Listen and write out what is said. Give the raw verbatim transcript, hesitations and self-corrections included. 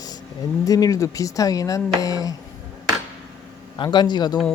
End mill도 비슷하긴 한데 안 간 지가 너무.